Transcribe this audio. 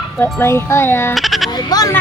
May hola. May bola.